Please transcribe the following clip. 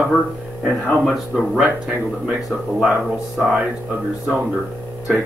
And how much the rectangle that makes up the lateral sides of your cylinder take.